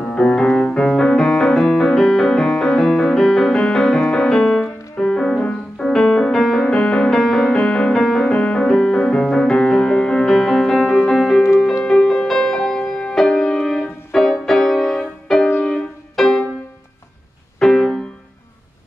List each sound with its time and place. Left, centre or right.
0.0 s music: centre
17.6 s music: centre